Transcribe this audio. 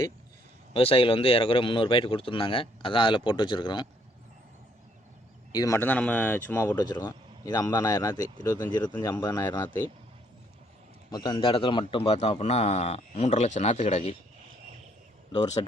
விவசாயிகள் வந்து ஏறக்குறைய 300 பாக்கெட் கொடுத்துருந்தாங்க. அதான் அதில் போட்டு வச்சுருக்குறோம். இது மட்டும்தான் நம்ம சும்மா போட்டு வச்சுருக்கோம். இது 50,000 நாற்று, 25 25 50,000 நாற்று. மொத்தம் இந்த இடத்துல மட்டும் பார்த்தோம் அப்படின்னா 3.5 லட்சம் நாற்று கிடக்கு. இந்த ஒரு செட்.